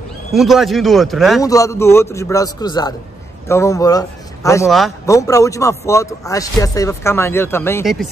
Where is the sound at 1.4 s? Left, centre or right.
Centre.